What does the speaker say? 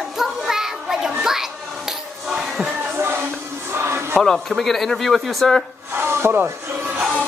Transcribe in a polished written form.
Bubble bath with your butt. Hold on, can we get an interview with you, sir? Hold on.